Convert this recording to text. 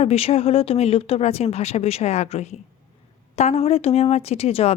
বিষয় হলো তুমি লুপ্ত প্রাচীন ভাষা বিষয়ে আগ্রহী। তা না হলে তুমি আমার চিঠির জবাব।